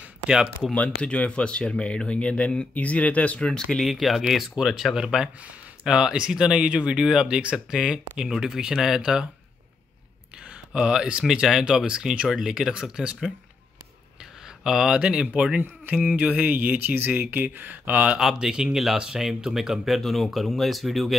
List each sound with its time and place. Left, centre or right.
0.7 s speech: left
3.4 s speech: centre
3.8 s speech: centre
10.7 s speech: centre
14.6 s speech: centre
15.9 s speech: right
18.1 s speech: centre
20.0 s speech: centre